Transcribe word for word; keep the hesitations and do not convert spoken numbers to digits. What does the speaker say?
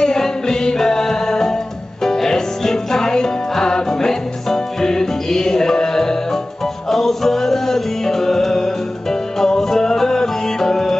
Bliebe. Es gibt kein Argument für die Ehe, außer der Liebe, außer der Liebe.